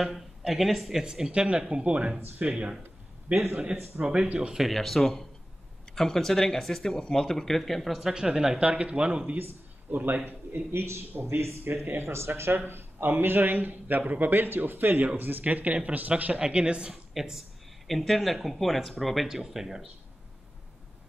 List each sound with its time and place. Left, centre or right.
0.0 s speech: centre
1.0 s speech: centre
2.1 s a man's voice: right
4.0 s speech: centre
4.6 s speech: centre
8.1 s speech: centre
9.4 s a man's voice: right
11.6 s speech: right
12.0 s speech: right
12.4 s a man's voice: right
16.3 s speech: centre
17.1 s speech: centre